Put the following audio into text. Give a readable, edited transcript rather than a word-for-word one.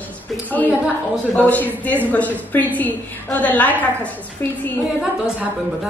She's pretty. Oh yeah, that also does. Oh, she's this because she's pretty. Oh, they like her because she's pretty. Oh yeah, that does happen, but